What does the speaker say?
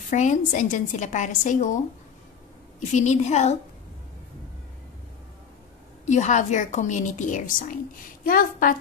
Friends, andyan sila para sa'yo. If you need help, you have your community, air sign. You have